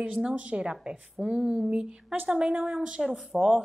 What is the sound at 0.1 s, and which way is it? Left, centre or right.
A woman's voice, centre.